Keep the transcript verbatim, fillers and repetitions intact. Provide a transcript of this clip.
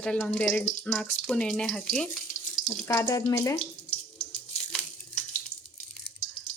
ಅದರಲ್ಲಿ ಒಂದೆರಡು ನಾಲ್ಕು ಸ್ಪೂನ್ ಎಣ್ಣೆ ಹಾಕಿ, ಅದು ಕಾದಾದಮೇಲೆ.